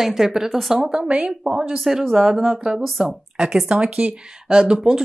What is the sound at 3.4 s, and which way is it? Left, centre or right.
Speech, centre.